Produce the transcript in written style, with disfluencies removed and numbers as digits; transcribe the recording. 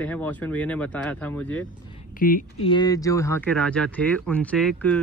हैं। वॉचमैन भैया ने बताया था मुझे कि ये जो यहाँ के राजा थे उनसे एक